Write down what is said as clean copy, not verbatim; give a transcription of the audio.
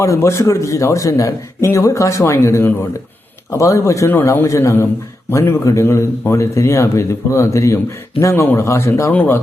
பஸ்ஸுக்கு எடுத்துச்சுட்டு அவர் சொன்னார், நீங்கள் போய் காசு வாங்கிடுங்கன்னு. அப்போ அதுக்கு போய் சொன்னோன்னு அவங்க சொன்னாங்க, மன்னிப்பு கேட்டு எங்களுக்கு முதல்ல தெரியாம போயிது, புறம் தெரியும், என்னங்க உங்களோட காசுன்ட்டு 600 ரூபா.